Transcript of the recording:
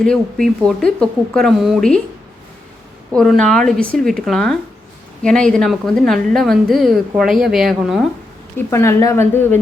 இதுலேயே உப்பையும் போட்டு இப்போ குக்கரை மூடி ஒரு 4 விசில் விட்டுக்கலாம். ஏன்னா இது நமக்கு வந்து நல்லா வந்து குழைய வேகணும். இப்போ நல்லா வந்து.